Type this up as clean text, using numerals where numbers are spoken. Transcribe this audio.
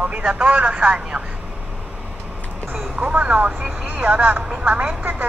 Movida todos los años. Sí, cómo no, sí, ahora mismamente te